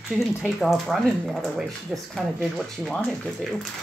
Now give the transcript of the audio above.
She didn't take off running the other way. She just kind of did what she wanted to do.